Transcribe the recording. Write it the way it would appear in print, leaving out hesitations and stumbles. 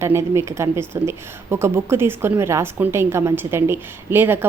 అనేది మీకు కనిపిస్తుంది. ఒక బుక్ తీసుకొని మీరు రాసుకుంటే ఇంకా మంచిదండి. లేదక్క.